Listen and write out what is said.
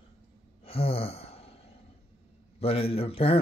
But apparently.